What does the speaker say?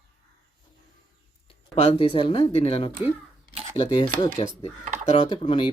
పాదం తీసేయాలన్నా దీన్ని ఇలా నొక్కి ఇలా తీసేస్తే వచ్చేస్తుంది. తర్వాత ఇప్పుడు మనం ఈ